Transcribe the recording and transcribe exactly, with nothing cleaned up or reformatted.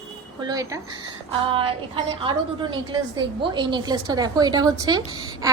হলো এটা। এখানে আরও দুটো নেকলেস দেখবো। এই নেকলেসটা দেখো, এটা হচ্ছে।